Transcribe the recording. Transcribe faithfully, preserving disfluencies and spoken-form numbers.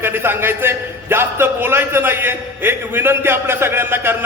ठिकाणी सांगायचंय, जास्त बोलायचं नाहीये. एक विनंती आपल्या सगळ्यांना करणार.